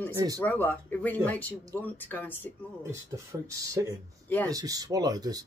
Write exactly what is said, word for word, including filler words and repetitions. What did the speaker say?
It's a grower. It really Yeah. makes you want to go and sip more. It's the fruit sitting. Yeah. As you swallow, there's.